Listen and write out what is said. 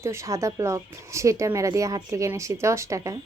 তো সাদা ব্লক, সেটা মেরাদিয়া হাট থেকে এনেছি 10 টাকা।